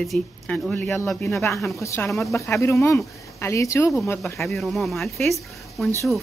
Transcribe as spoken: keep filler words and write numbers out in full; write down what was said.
دي. هنقول يلا بينا بقى هنخش على مطبخ عبير وماما على اليوتيوب ومطبخ عبير وماما على الفيس ونشوف.